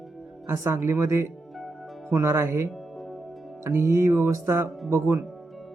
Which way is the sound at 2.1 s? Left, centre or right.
Right.